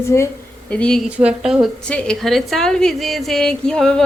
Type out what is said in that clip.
এদিকে কিছু একটা হচ্ছে, এখানে চাল ভিজিয়েছে, কি হবে?